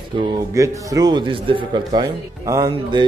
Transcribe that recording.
to get through this difficult time, and they